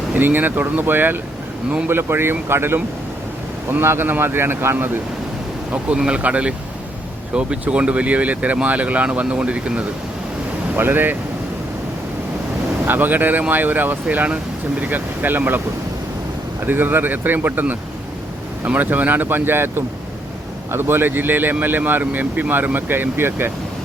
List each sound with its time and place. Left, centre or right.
0.2 s speech: right
6.1 s speech: right
10.8 s speech: right
12.8 s speech: right
16.6 s speech: right